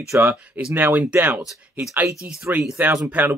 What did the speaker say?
Future is now in doubt. His £83,000 a